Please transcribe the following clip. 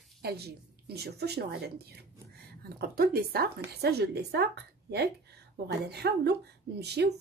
الجيم. نشوفوا شنو غادا نديرو. غنقبطوا اللصاق، غنحتاجوا اللصاق ياك، وغادا نحاولوا نمشيو.